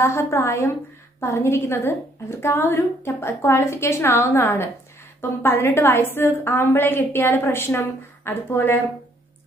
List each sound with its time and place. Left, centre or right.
0.0 s a woman's voice: left